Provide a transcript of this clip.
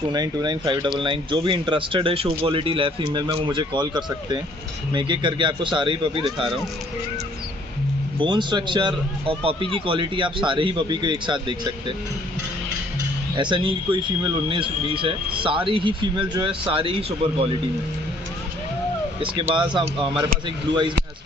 2929599। जो भी इंटरेस्टेड है show quality lab female में वो मुझे कॉल कर सकते हैं। मैं एक एक करके आपको सारे ही पपी दिखा रहा हूँ। बोन स्ट्रक्चर और पपी की क्वालिटी आप सारे ही पपी को एक साथ देख सकते हैं। ऐसा नहीं कि कोई फीमेल 19-20 है, सारी ही फीमेल जो है सारी ही सुपर क्वालिटी में। इसके बाद हमारे पास एक ब्लू आइज़ में।